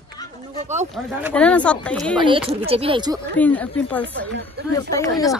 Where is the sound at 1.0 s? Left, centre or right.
Centre.